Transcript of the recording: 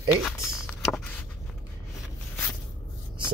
8.